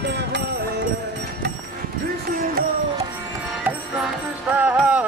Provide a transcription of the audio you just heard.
Krishna Krishna.